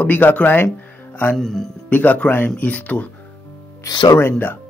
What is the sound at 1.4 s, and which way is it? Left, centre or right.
Speech, centre.